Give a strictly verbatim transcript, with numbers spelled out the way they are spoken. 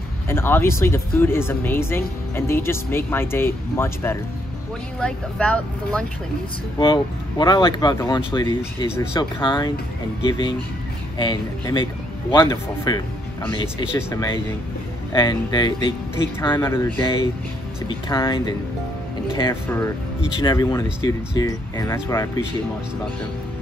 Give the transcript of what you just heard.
And obviously the food is amazing, and they just make my day much better. What do you like about the lunch ladies? Well, what I like about the lunch ladies is they're so kind and giving, and they make wonderful food. I mean, it's, it's just amazing. And they, they take time out of their day to be kind and, and care for each and every one of the students here, and that's what I appreciate most about them.